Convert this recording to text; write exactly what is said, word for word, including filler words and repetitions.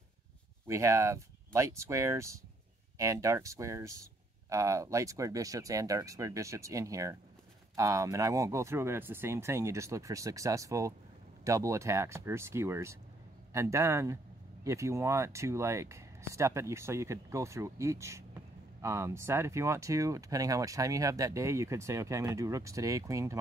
We have light squares and dark squares, uh, light squared bishops and dark squared bishops in here. Um, and I won't go through it, but it's the same thing. You just look for successful double attacks or skewers. And then if you want to like step it, so you could go through each um, set if you want to, depending how much time you have that day. You could say, okay, I'm gonna do rooks today, queen tomorrow.